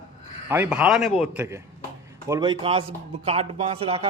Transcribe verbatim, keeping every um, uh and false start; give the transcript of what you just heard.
আমি ভাড়া নেবো ওর থেকে, বলবো এই কাঁচ কাঠ বাঁশ রাখা।